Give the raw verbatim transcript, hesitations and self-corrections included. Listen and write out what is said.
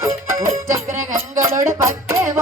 உச்ச கிரகங்களோட பக்க.